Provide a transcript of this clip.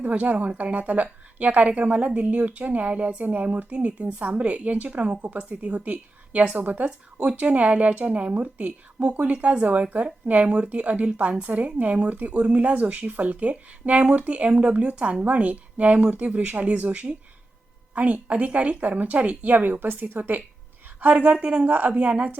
ध्वजारोहण करण्यात आलं. या कार्यक्रमाला दिल्ली उच्च न्यायालयाचे न्यायमूर्ती नितीन सांबरे यांची प्रमुख उपस्थिती होती. यासोबतच उच्च न्यायालयाच्या न्यायमूर्ती मुकुलिका जवळकर, न्यायमूर्ती अनिल पानसरे, न्यायमूर्ती उर्मिला जोशी फलके, न्यायमूर्ती MW Chandwani, न्यायमूर्ती वृषाली जोशी आणि अधिकारी कर्मचारी यावेळी उपस्थित होते. हर घर तिरंगा अभियानाच्या.